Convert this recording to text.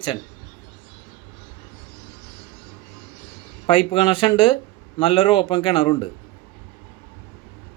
Kitchen. Pipe connection ഉണ്ട്, നല്ലൊരു open കിണറുണ്ട്.